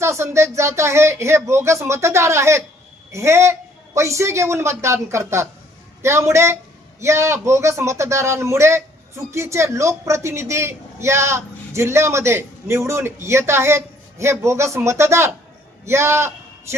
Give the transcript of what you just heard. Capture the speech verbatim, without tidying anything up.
संदेश जात आहे, हे बोगस मतदार आहेत, हे पैसे घेऊन मतदान करतात. त्यामुळे या बोगस मतदारांमुळे चुकीचे लोकप्रतिनिधी या जिल्ह्यामध्ये निवडून येत आहेत. हे बोगस मतदार या.